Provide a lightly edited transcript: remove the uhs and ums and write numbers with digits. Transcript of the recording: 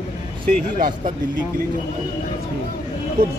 से ही रास्ता दिल्ली के लिए जाता है। तो।